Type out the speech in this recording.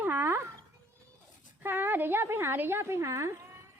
หา ค่ะ เดี๋ยวย่าไปหา เดี๋ยวย่าไปหา